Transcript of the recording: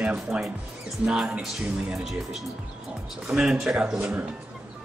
Standpoint, it's not an extremely energy efficient home. So come in and check out the living room.